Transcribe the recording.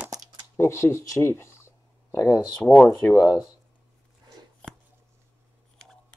I think she's Chiefs. I could have sworn she was.